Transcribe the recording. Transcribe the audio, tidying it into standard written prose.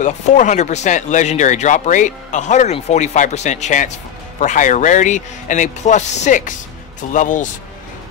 With a 400% legendary drop rate, 145% chance for higher rarity, and a +6 to levels.